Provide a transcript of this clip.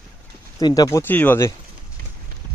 3টা 25 বাজে।